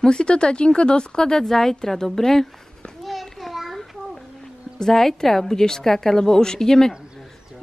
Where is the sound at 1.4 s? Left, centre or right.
Centre.